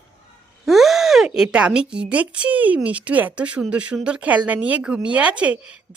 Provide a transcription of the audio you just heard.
এটা আমি কি দেখছি? মিষ্টু এত সুন্দর সুন্দর খেলনা নিয়ে ঘুমিয়ে আছে।